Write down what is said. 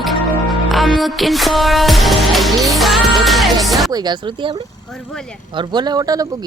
I'm looking for a ક્યાં પોઈ ગયા શ્રુતિ આપણે? હરભોલે. હરભોલે હોટલે પૂગી.